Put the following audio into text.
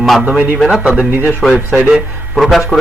মাধ্যমে নিবে না, তাদের নিজস্ব ওয়েবসাইটে প্রকাশ করে।